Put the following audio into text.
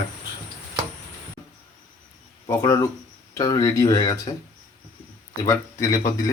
পকোড়াটা ready হয়ে গেছে। এবার তেলে পর দিলে।